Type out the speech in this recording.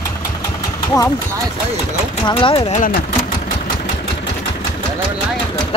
Đúng không? Lái tới gì đúng. Không lái để lên nè. Để lấy lái em được.